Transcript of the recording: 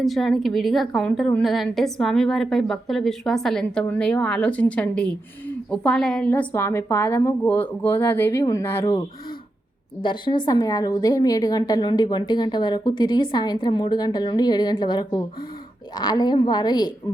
విడిగా కౌంటర్ ఉన్నదంటే స్వామివారిపై భక్తుల విశ్వాసాలు ఎంత ఉన్నాయో ఆలోచించండి. ఉపాలయాల్లో స్వామి పాదము, గోదాదేవి ఉన్నారు. దర్శన సమయాలు ఉదయం 7 గంటల నుండి 1 గంట వరకు, తిరిగి సాయంత్రం 3 గంటల నుండి 7 గంటల వరకు. ఆలయం వారు.